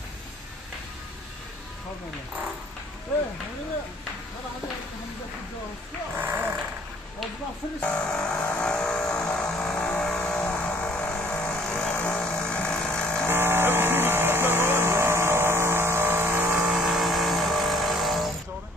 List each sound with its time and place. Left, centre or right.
6.1 s sheep: right
7.8 s vehicle: centre
13.3 s vehicle: right
16.7 s vehicle: centre